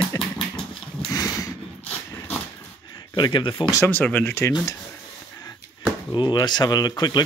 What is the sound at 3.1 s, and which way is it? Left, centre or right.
Speech, left.